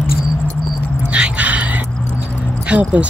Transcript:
My God. Help us.